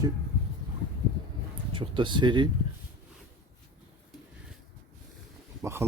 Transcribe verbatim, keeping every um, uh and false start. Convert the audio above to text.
Çok da seri. Bakalım.